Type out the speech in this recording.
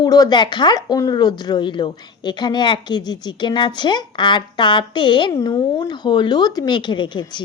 পুরো দেখার অনুরোধ রইল। এখানে 1 কেজি চিকেন আছে আর তাতে নুন হলুদ মেখে রেখেছি।